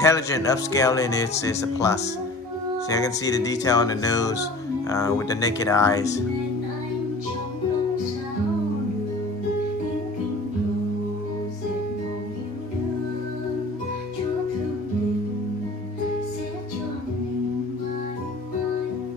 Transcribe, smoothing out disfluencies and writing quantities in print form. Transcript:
Intelligent upscaling is a plus. So you can see the detail on the nose with the naked eyes.